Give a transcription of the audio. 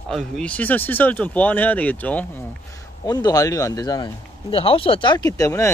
아유, 이 시설 좀 보완해야 되겠죠. 온도 관리가 안 되잖아요. 근데 하우스가 짧기 때문에.